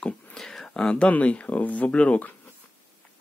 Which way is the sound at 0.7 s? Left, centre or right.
Centre.